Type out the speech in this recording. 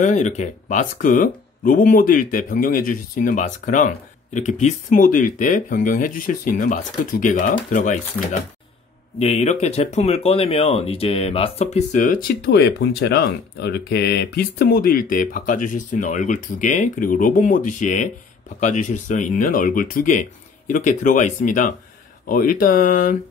이렇게 마스크, 로봇 모드일 때 변경해 주실 수 있는 마스크랑 이렇게 비스트 모드일 때 변경해 주실 수 있는 마스크 두 개가 들어가 있습니다. 네, 이렇게 제품을 꺼내면 이제 마스터피스 치토의 본체랑 이렇게 비스트 모드일 때 바꿔주실 수 있는 얼굴 두 개, 그리고 로봇 모드 시에 바꿔주실 수 있는 얼굴 두 개 이렇게 들어가 있습니다. 일단